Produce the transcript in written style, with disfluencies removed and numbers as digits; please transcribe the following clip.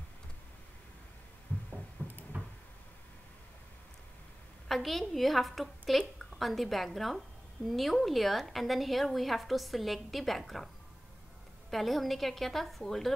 Again you have to click on the background, new layer, and then here we have to select the background. पहले हमने क्या किया था, folder.